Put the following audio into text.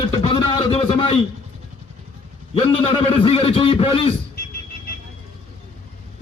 16 ദിവസമായി. എന്ത് നടപടി സ്വീകരിച്ചു ഈ പോലീസ്?